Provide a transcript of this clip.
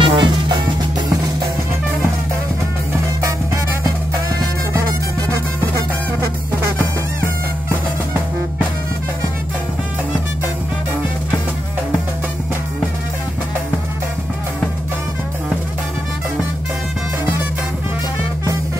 (no speech)